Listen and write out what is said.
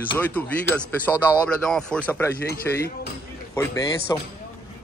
18 vigas, pessoal da obra deu uma força pra gente aí. Foi bênção.